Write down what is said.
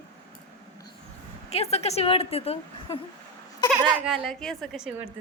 केस कशी वडते तू? राग आला, केस कशी वडते?